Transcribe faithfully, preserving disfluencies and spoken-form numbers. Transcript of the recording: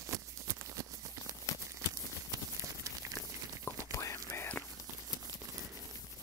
Como pueden ver,